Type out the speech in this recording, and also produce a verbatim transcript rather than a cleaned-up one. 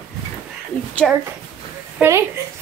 You jerk. Ready?